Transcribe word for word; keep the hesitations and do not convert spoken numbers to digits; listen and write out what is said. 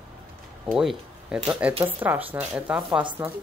Ой, это, это страшно, это опасно.